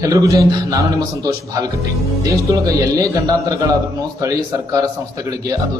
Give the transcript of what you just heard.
ಎಲ್ರಿಗೂ ಜೈಂದ್. ನಾನು ನಿಮ್ಮ ಸಂತೋಷ್ ಭಾವಿಕಟ್ಟಿ. ದೇಶದೊಳಗ ಎಲ್ಲೇ ಗಂಡಾಂತರಗಳಾದ್ರೂ ಸ್ಥಳೀಯ ಸರ್ಕಾರ ಸಂಸ್ಥೆಗಳಿಗೆ ಅದು.